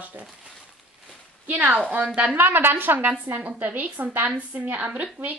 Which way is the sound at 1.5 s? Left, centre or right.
Right.